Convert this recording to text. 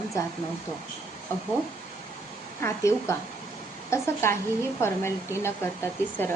जात नव्हतं. अहो, आत येऊ का? असं काहीही फॉर्मॅलिटी न करता ती सरळ.